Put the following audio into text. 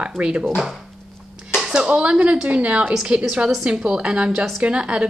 Readable. So all I'm going to do now is keep this rather simple, and I'm just going to add a